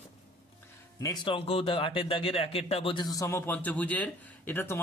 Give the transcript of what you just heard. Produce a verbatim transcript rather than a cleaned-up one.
Next অঙ্ক আটের দাগের একেরটা বলছে সুষম পঞ্চভুজের, এটা তোমার।